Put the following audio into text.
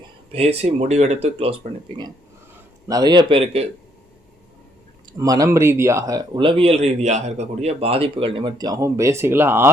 பேசி முடிவெடுத்து க்ளோஸ் பண்ணிப்பீங்க. நிறைய பேருக்கு மனம் ரீதியாக, உளவியல் ரீதியாக இருக்கக்கூடிய பாதிப்புகள் நிவர்த்தியாகும். பேசிக்கலாக.